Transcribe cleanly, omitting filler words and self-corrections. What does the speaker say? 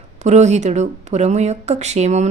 పురోహితుడు పురము యొక్క క్షేమమును.